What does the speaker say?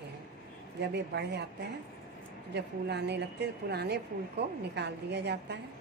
जब ये बढ़ जाते हैं, जब फूल आने लगते हैं तो पुराने फूल को निकाल दिया जाता है।